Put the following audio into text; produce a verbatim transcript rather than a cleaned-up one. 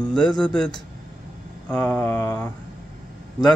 Little bit uh, less.